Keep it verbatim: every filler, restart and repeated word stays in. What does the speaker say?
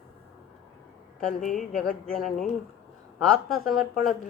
తల్లి జగజ్జనని, ఆత్మసమర్పణ.